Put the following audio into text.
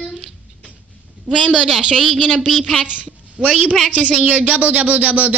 Rainbow Dash, are you gonna be practicing? Were you practicing your double, double, double,